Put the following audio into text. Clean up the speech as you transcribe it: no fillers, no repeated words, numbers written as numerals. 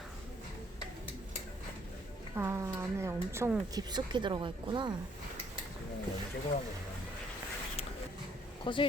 아, 안에 엄청 깊숙이 들어가 있구나. 지금 너무 조그만 거. 거실.